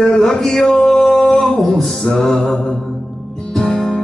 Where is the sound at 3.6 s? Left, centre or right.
Centre.